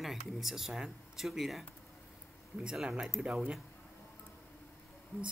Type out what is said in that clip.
Này thì mình sẽ xóa trước đi đã. Mình sẽ làm lại từ đầu nhé. Mình.